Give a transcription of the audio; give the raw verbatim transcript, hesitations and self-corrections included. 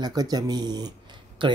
แล้วก็จะมีเกร